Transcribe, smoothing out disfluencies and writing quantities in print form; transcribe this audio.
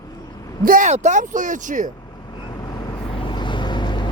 Де? Там стоячи?